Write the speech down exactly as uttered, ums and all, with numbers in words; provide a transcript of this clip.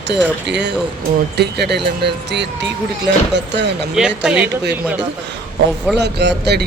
அப்படியே டீ கடையில் நிறுத்தி டீ குடிக்கலான்னு பார்த்தா நம்மளே தள்ளிட்டு போயிட மாட்டேது. அவ்வளோ காற்றடி.